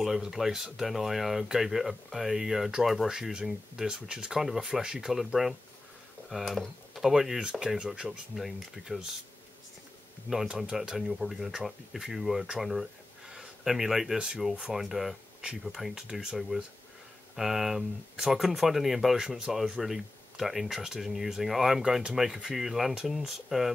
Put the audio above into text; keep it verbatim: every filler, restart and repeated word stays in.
All over the place. Then I uh, gave it a, a, a dry brush using this, which is kind of a fleshy coloured brown. Um, I won't use Games Workshop's names because nine times out of ten you're probably going to try, if you are trying to emulate this, you'll find a cheaper paint to do so with. Um, so I couldn't find any embellishments that I was really that interested in using. I'm going to make a few lanterns. Um,